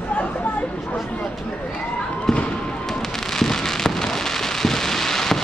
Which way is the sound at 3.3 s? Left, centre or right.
Centre.